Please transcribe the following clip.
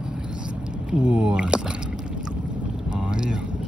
哇塞！哎呀！